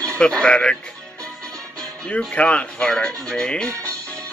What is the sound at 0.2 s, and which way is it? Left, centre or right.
Speech, centre.